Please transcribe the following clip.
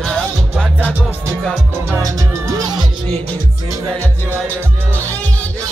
Akukwatako fuka komando. Nsinza ya kiwalyojo.